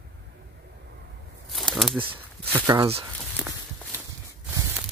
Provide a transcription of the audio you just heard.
Atrás dessa casa.